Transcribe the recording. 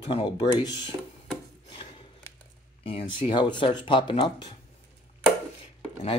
Tunnel brace and see how it starts popping up. And I